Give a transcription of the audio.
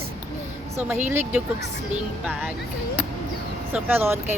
So mahilig jud kog sling bag. So karon kay